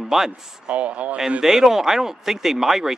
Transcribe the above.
Months. How long And they don't, I don't think they migrate.